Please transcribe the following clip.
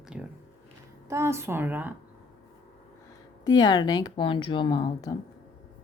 Daha sonra diğer renk boncuğumu aldım.